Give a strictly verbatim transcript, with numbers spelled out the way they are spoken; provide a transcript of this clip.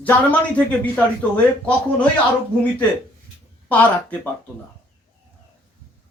Germany থেকে বিতাড়িত হয়ে কখনোই আরব ভূমিতে পা রাখতে পারত না।